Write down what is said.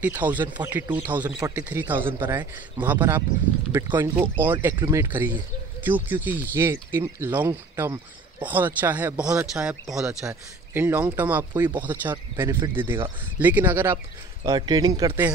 40,000, 42,000, 43,000 पर आए, वहाँ पर आप बिटकॉइन को और एक्यूमुलेट करिए। क्यों? क्योंकि ये in long term बहुत अच्छा है, बहुत अच्छा है, बहुत अच्छा है। In long term आपको ये बहुत अच्छा बेनिफिट दे देगा। लेकिन अगर आप ट्रेडिंग करते हैं।